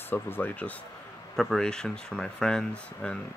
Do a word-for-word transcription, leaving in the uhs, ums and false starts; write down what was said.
Stuff was like just preparations for my friends and.